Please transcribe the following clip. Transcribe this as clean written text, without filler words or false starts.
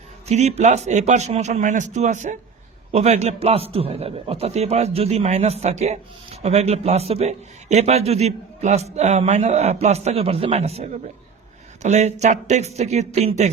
Three plus এ পার সমান সমান -2 আছে, ওপার গেলে +2 হয়ে যাবে। অর্থাৎ এ পার যদি মাইনাস থাকে, ওপার গেলে প্লাস হবে। এ পার যদি plus minus plus থাকে, ওপার মাইনাস হয়ে যাবে। তাহলে চারটে এক্স থেকে তিনটে এক্স।